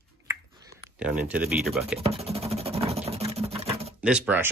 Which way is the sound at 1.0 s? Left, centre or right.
Centre.